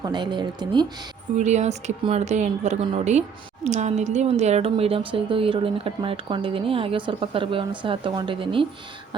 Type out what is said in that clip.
ಕೊನೆಯಲ್ಲಿ ಹೇಳ್ತೀನಿ. ವಿಡಿಯೋನ ಸ್ಕಿಪ್ ಮಾಡದೆ ಎಂಡ್ವರೆಗೂ ನೋಡಿ. ನಾನಿಲ್ಲಿ ಒಂದು ಎರಡು ಮೀಡಿಯಮ್ ಸೈಜು ಈರುಳ್ಳಿನ ಕಟ್ ಮಾಡಿ ಇಟ್ಕೊಂಡಿದ್ದೀನಿ. ಹಾಗೆ ಸ್ವಲ್ಪ ಕರಿಬೇವನ್ನು ಸಹ ತೊಗೊಂಡಿದ್ದೀನಿ.